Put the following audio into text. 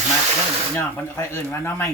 มาเด้อพี่น้อง เพิ่นค่อยเอิ้นว่าหน่อไม้